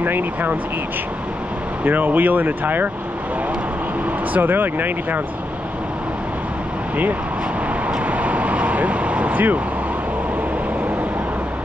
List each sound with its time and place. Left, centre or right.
0.0 s speech: right
1.9 s speech: right
4.4 s speech: right
8.1 s vehicle: right